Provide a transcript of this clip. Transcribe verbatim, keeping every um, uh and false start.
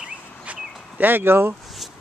There you go.